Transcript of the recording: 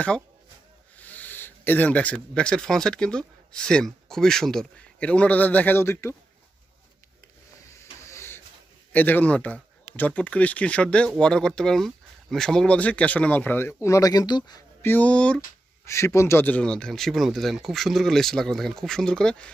দেখাও। এই দেখেন back side front side কিন্তু সেম, খুবই সুন্দর। এটা ওনাটা দেখা যাও একটু। এই দেখেন ওনাটা, ঝটপট করে স্ক্রিনশট দিয়ে অর্ডার করতে পারেন। আমি সমগ্র বাংলাদেশে ক্যাশ অনে মাল পাঠাই। ওনাটা কিন্তু পিওর শিপন জর্জের ওনা, দেখেন শিপনের মধ্যে দেখেন খুব সুন্দর করে লেস লাগানো, দেখেন খুব সুন্দর করে।